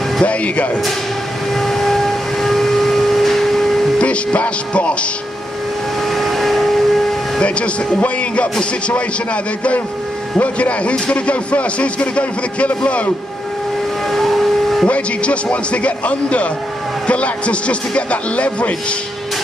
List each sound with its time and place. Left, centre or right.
0.2 s speech: left
1.5 s vehicle: centre
4.0 s music: left
6.0 s vehicle: centre
7.4 s speech: left
14.1 s civil defense siren: centre
14.9 s speech: left